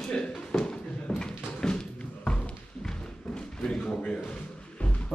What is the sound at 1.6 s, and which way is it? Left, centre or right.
Music, left.